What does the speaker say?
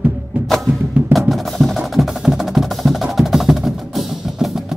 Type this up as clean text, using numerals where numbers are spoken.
(no speech)